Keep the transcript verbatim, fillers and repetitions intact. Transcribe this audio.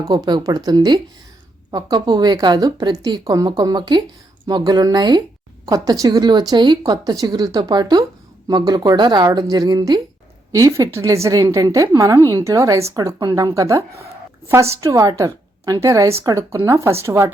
ఉపయోగపడుతుంది. ఒక్క పువ్వే కాదు, ప్రతి కొమ్మ కొమ్మకి మొగ్గలున్నాయి. కొత్త చిగుర్లు వచ్చాయి. కొత్త చిగురులతో పాటు మొగ్గలు కూడా రావడం జరిగింది. ఈ ఫెర్టిలైజర్ ఏంటంటే, మనం ఇంట్లో రైస్ కడుక్కుంటాం కదా, ఫస్ట్ వాటర్ అంటే రైస్ కడుక్కున్న ఫస్ట్ వాటర్.